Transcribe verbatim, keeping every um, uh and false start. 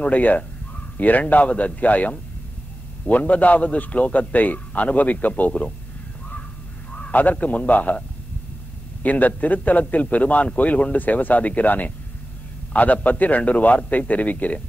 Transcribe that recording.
இரண்டாவது அத்தியாயம் ஒன்பதாவது ஸ்லோகத்தை அனுபவிக்கப் போகிறோம். அதற்கு முன்பாக இந்த திருத்தலத்தில் பெருமான் கோயில் கொண்டு சேவை சாதிக்கிறானே, அதை பத்தி ரெண்டு வார்த்தை தெரிவிக்கிறேன்.